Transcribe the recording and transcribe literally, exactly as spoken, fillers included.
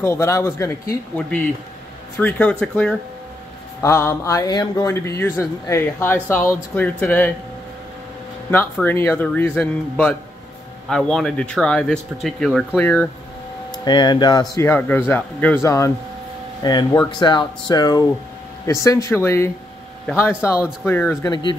That I was gonna keep would be three coats of clear. Um, I am going to be using a high solids clear today. Not for any other reason, but I wanted to try this particular clear and uh, see how it goes out, goes on and works out. So essentially, the high solids clear is gonna give